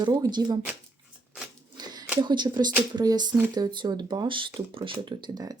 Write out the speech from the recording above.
Козерог, Діва. Я хочу просто прояснити оцю от башту, про що тут йдеться.